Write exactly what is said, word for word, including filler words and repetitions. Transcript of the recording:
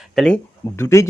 তাহলে দুটোই।